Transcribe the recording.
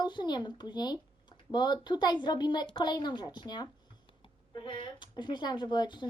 Usuniemy później, bo tutaj zrobimy kolejną rzecz, nie? Mhm. Już myślałam, że było.